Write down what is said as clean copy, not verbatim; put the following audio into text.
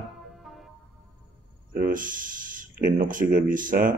Terus Linux juga bisa.